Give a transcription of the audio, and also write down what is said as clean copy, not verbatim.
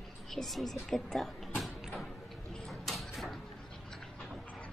Because he's a good doggy.